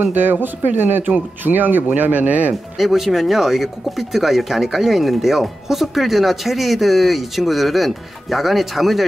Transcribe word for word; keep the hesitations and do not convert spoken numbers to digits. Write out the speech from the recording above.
근데 호스필드는 좀 중요한 게 뭐냐면은, 여기 보시면요, 이게 코코피트가 이렇게 안에 깔려 있는데요. 호스필드나 체리헤드 이 친구들은 야간에 잠을 잘